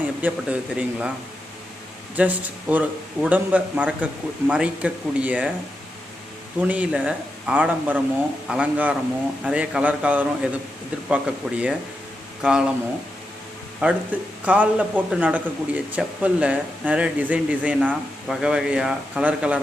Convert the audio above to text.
எப்படியாப்பட்டது தெரியுங்களா? ஜஸ்ட் ஒரு உடம்பை மறைக்கக்கூடிய துணியில் ஆடம்பரமோ அலங்காரமோ நிறைய கலர் கலரும் எதிர்பார்க்கக்கூடிய காலமும், அடுத்து காலில் போட்டு நடக்கக்கூடிய செப்பலில் நிறைய டிசைன் டிசைனாக வகை வகையாக கலர் கலர்.